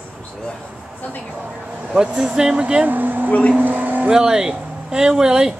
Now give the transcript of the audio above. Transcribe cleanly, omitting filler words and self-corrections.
Something you're What's his name again? Willie. Willie. Hey, Willie.